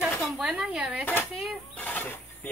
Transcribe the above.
Son buenas y a veces sí.